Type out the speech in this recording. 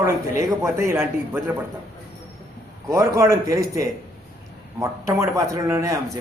తెలియకపోతే ఇలాంటి ఇబ్బందులు పడతాం. కోరుకోవడం తెలిస్తే మొట్టమొదటి పాత్రలోనే ఆమె.